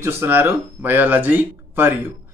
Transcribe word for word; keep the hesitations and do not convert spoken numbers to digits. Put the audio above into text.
చూస్తున్నారు biology for you.